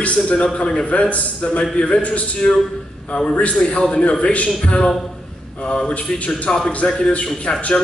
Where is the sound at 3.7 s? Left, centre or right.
Left.